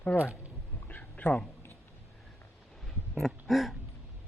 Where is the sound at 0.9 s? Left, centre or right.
Left.